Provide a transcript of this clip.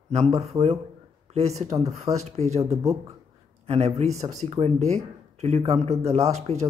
Number 4, place it on the first page of the book, and every subsequent day till you come to the last page of